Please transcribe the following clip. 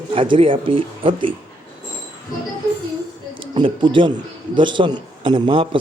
હાજરી આપી હતી અને પૂજન, દર્શન અને મહાપ્રસાદ.